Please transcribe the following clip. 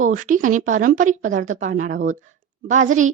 पौष्टिक आणि पारंपरिक पदार्थ पाहणार आहोत. बाजरी.